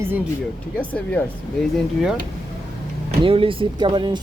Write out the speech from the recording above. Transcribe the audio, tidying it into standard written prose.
Interior, ঠিক আছে viewers, beige interior, newly seat cover.